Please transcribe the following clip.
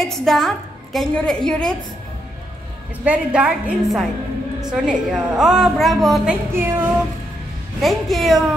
Reach that? Can you reach? It's very dark inside. So, oh, bravo. Thank you. Thank you.